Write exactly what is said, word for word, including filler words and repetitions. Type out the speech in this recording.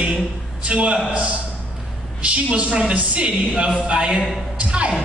To us. She was from the city of Thyatira.